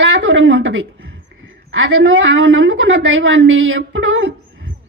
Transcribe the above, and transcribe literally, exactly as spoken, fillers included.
దూరంగా ఉంటుంది. అతను ఆమె నమ్ముకున్న దైవాన్ని ఎప్పుడూ.